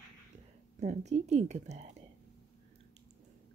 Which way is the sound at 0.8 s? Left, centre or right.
Right.